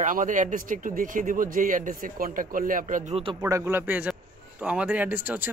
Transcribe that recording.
আমাদের অ্যাড্রেসটা একটু দেখিয়ে দিব, যেই অ্যাড্রেসে কন্ট্যাক্ট করলে আপনারা দ্রুত প্রোডাক্টগুলো পেয়ে যাবেন। তো আমাদের অ্যাড্রেসটা হচ্ছে